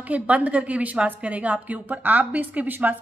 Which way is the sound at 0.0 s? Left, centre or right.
Right.